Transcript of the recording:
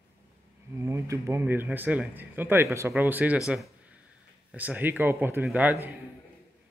Muito bom mesmo, excelente. Então tá aí, pessoal, para vocês essa rica oportunidade.